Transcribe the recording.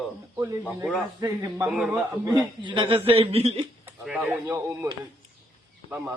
အိၣ်လၢ United States န့ၣ် မၤအမံၤ United States မံၤလံ. တၢ်အိၣ်ညီအိၣ်မုာ် ဘၣ်မၤ